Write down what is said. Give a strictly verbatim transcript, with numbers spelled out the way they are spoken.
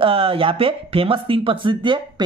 यहाँ पे फेमस तीन प्रसिद्ध है।